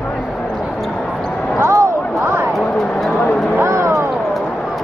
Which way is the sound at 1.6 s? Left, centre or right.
Right.